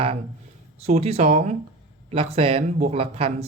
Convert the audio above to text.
าง สูตรที่ 2 หลักแสนบวกหลักพัน